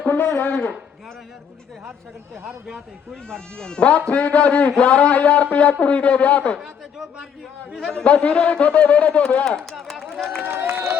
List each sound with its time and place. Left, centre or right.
0.0 s speech: left
2.6 s speech: centre
3.2 s speech: centre
7.8 s a man's voice: centre
8.0 s speech: left
9.7 s run: centre
10.4 s speech: right